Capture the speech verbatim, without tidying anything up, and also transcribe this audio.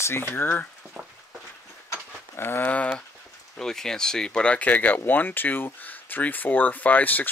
See here. Uh, really can't see, but okay, I got one, two, three, four, five, six.